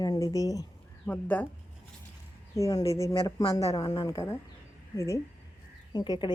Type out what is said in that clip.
ఇది ముద్ద. ఇదిగోండి, ఇది మిరప మందారం అన్నాను కదా, ఇది. ఇంక ఇక్కడ.